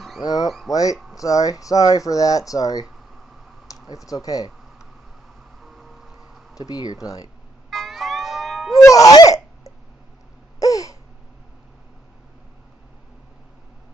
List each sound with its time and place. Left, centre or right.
0.2 s speech: left
3.7 s a sound: left
4.1 s speech: left
5.6 s vehicle: centre
6.5 s speech: left
7.7 s music: centre
8.8 s sneeze: left
10.6 s a sound: left